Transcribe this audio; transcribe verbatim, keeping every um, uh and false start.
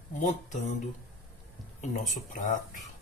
Montando o nosso prato.